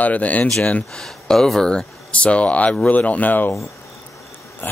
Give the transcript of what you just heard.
Of the engine over. So I really don't know.